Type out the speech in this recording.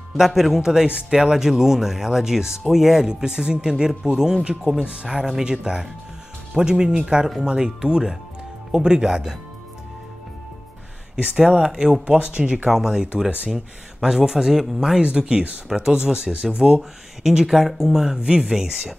Da pergunta da Estela de Luna, ela diz: Oi Hélio, preciso entender por onde começar a meditar. Pode me indicar uma leitura? Obrigada. Estela, eu posso te indicar uma leitura sim, mas vou fazer mais do que isso para todos vocês. Eu vou indicar uma vivência.